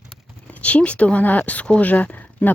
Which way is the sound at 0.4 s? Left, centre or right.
Centre.